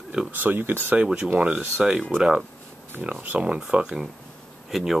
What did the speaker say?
So you could say what you wanted to say without, you know, someone fucking hitting you.